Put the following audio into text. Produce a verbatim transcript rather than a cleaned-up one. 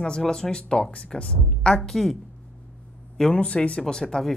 Nas relações tóxicas. Aqui, eu não sei se você está vivendo.